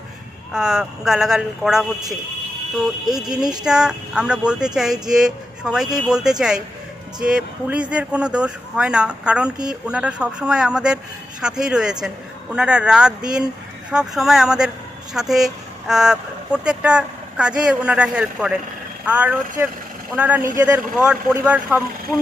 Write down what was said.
গালাগাল করা হচ্ছে। তো এই জিনিসটা আমরা বলতে চাই যে সবাইকেই বলতে চাই যে পুলিশদের কোনো দোষ হয় না, কারণ কি ওনারা সবসময় আমাদের সাথেই রয়েছেন। ওনারা রাত দিন সব সময় আমাদের সাথে প্রত্যেকটা কাজে ওনারা হেল্প করেন। আর হচ্ছে ওনারা নিজেদের ঘর পরিবার সম্পূর্ণ।